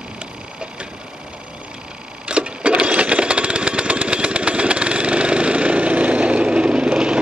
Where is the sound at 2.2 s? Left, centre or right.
Right.